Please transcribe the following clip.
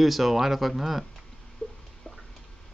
So why the fuck not?